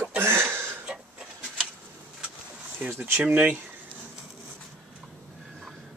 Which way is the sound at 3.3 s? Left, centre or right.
Right.